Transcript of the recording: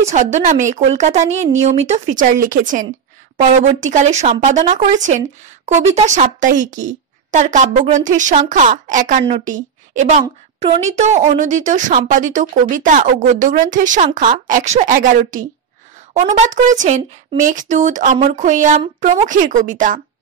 ছদ্মনামে কলকাতা নিয়ে নিয়মিত ফিচার লিখেছেন। পরবর্তীকালে সম্পাদনা করেছেন কবিতা সাপ্তাহিকী। তার কাব্যগ্রন্থের সংখ্যা 51টি এবং প্রণীত, অনূদিত, সম্পাদিত কবিতা ও গদ্যগ্রন্থের সংখ্যা 111টি। অনুবাদ করেছেন মেঘদূত, অমর খৈয়াম প্রমুখের কবিতা।